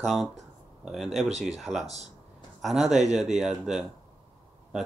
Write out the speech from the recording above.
Count and everything is halas. Another is the